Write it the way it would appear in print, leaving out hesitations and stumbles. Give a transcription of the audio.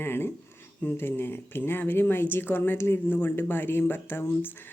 ആണ്. പിന്നെ അവർ മൈജി കോർണറിൽ ഇരുന്നു കൊണ്ട് ഭാര്യയും ഭർത്താവും.